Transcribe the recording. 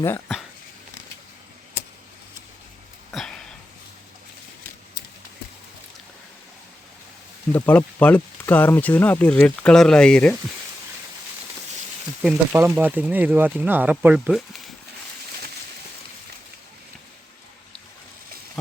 இந்த பழம் பழுக்க ஆரம்பிச்சதுன்னா அப்படியே ரெட் கலரில் ஆயிரு. இப்போ இந்த பழம் பார்த்திங்கன்னா இது பார்த்திங்கன்னா அரைப்பழுப்பு.